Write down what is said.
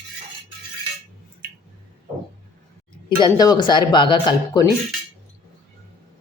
ఇదంతా ఒకసారి బాగా కలుపుకొని.